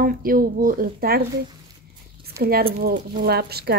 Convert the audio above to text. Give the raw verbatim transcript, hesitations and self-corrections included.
Eu vou de tarde, se calhar vou, vou lá pescar.